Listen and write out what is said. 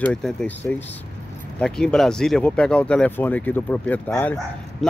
86. Tá aqui em Brasília, eu vou pegar o telefone aqui do proprietário.